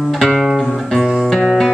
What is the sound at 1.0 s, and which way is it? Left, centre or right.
Music, centre.